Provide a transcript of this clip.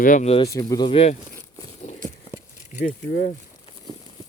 Wiem, do leśnej budowie. Dwie piły.